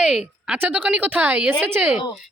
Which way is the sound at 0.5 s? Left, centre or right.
Centre.